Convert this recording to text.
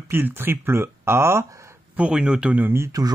Piles triple A pour une autonomie toujours.